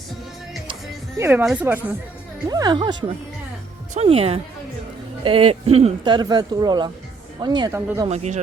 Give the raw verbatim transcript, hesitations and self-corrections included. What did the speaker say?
Nie wiem, ale zobaczmy. Nie, chodźmy. Co nie? Yy, Tervetuloa. O nie, tam do domu jakieś rzeczy.